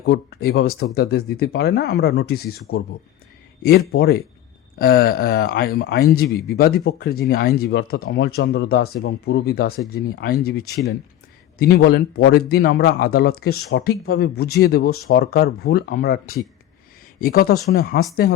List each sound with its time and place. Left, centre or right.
0.0 s speech: left
11.6 s speech: left